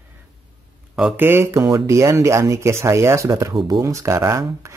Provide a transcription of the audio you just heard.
Oke, kemudian di Anycast saya sudah terhubung sekarang.